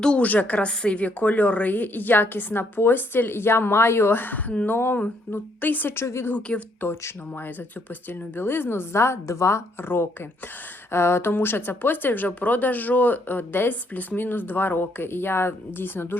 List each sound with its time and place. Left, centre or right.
0.2 s a woman's voice: left
6.0 s a woman's voice: left
6.5 s a woman's voice: left
8.4 s a woman's voice: left
10.9 s speech: left